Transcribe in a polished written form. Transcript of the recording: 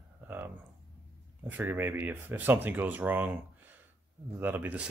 I figure maybe if something goes wrong, that'll be the